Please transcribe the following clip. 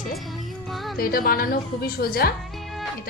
তো এটা বানানো খুবই সোজা। এটা।